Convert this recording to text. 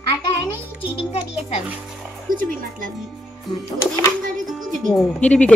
आटा है नहीं, चीटिंग कर रही है सब। कुछ भी मतलब। हाँ, तो चीटिंग कर रही तो कुछ भी। फिर भी।